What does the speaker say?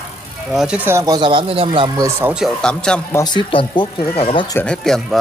Chiếc xe có giá bán bên em là 16 triệu 800, bao ship toàn quốc cho tất cả các bác chuyển hết tiền. Và